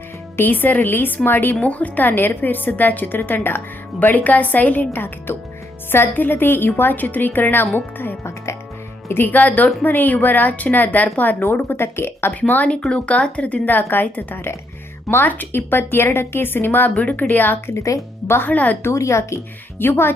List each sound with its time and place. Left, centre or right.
0.3 s a woman's voice: left
1.6 s a woman's voice: left
7.9 s music: left
9.0 s a woman's voice: left
12.3 s a woman's voice: left
17.7 s speech: left
18.3 s a woman's voice: left
18.5 s speech: left
18.8 s a woman's voice: left
19.8 s a woman's voice: left